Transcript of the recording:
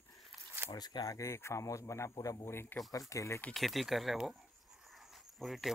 और इसके आगे एक फार्म हाउस बना पूरा बोरिंग के ऊपर, केले की खेती कर रहे हैं वो पूरी।